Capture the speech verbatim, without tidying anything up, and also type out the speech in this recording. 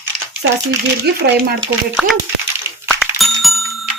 ಸಾಸಿವೆ ಜೀರಿಗೆ ಫ್ರೈ ಮಾಡ್ಕೋಬೇಕು.